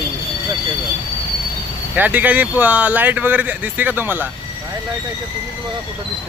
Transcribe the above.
या ठिकाणी लाईट वगैरे दिसते का तुम्हाला? काय लाईट आहे ते तुम्हीच बघा कुठं दिसते.